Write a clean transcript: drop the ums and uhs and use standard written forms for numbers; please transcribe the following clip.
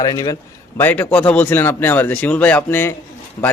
নেবেন। ভাই একটা কথা বলছিলেন আপনি আবার যে শিমুল ভাই আপনি।